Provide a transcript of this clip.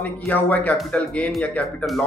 किया हुआ है कैपिटल गेन या कैपिटल।